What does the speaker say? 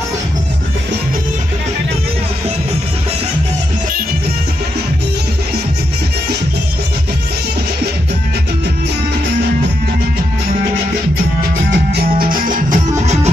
(no speech)